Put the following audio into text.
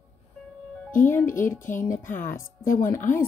And it came to pass that when